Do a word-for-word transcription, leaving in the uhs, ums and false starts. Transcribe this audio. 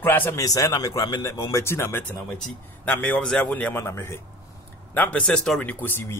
Koraa sɛ mesan na me koraa me ɔmo akyi na mɛtena ɔmo akyi na me observe nneɛma na mehwɛ na mpɛ sɛ story ni kɔsi wie.